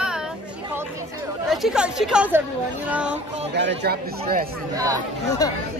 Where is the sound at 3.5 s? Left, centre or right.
Right.